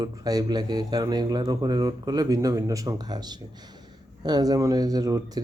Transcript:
√5 লেখে, কারণ এগুলোর উপরে রুট করলে ভিন্ন ভিন্ন সংখ্যা আসে। হ্যাঁ, যেমন এই যে √3।